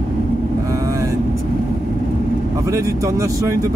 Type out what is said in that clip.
And I've already done this roundabout.